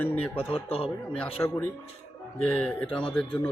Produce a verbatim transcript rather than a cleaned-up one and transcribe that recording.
নিয়ে কথাবার্তা হবে। আমি আশা করি যে এটা আমাদের জন্য।